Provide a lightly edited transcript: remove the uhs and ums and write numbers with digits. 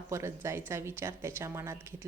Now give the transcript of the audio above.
परत जायचा विचार त्याच्या मनात घेतला.